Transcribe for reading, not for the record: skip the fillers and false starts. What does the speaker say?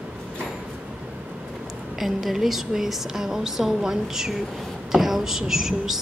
And this way, I also want to tell the shoes.